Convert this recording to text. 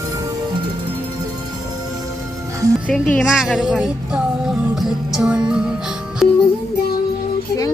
เสียงดีมากค่ะทุกคน ต้องผจญ เหมือนดัง เสียง